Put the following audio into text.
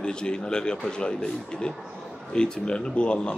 Edeceği, neler yapacağıyla ilgili eğitimlerini bu anlamda.